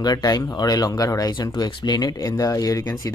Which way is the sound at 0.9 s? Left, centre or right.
Left.